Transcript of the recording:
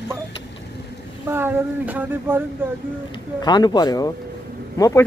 मागेर नि खानै पर्यो नि त हजुर। खानु पर्यो। म पैसा।